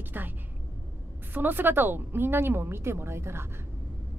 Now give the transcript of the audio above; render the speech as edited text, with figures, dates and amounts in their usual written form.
きたい。その姿をみんなにも見てもらえたら。